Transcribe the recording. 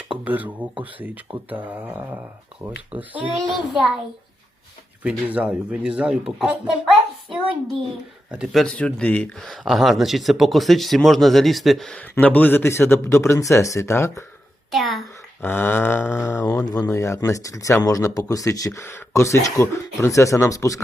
Беру косичку, так. Ось І косичку. вилізай. Вилізаю, вилізаю по А косичку. тепер сюди. А тепер сюди. Ага, значить, це по косичці можна залізти, наблизитися до принцеси, так? Так. А, он воно як. На стільця можна по косичці. Косичку принцеса нам спускає.